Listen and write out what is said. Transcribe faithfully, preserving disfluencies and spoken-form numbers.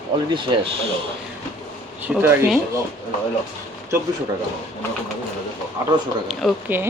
Already শেষ, শীতের আগে। চব্বিশশো টাকা, আঠারোশো টাকা। ওকে।